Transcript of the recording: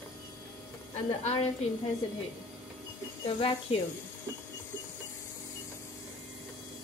And the RF intensity, the vacuum.